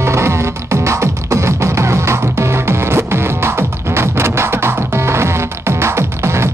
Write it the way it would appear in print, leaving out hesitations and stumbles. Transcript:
(no speech)